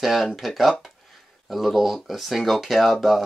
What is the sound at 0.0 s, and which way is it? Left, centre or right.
Speech, centre.